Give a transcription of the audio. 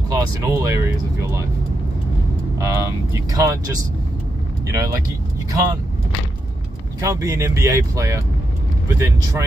Class in all areas of your life. You can't just, you know, like you can't be an NBA player, but then train.